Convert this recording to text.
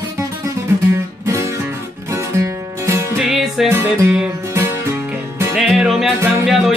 Dicen de mí que el dinero me ha cambiado.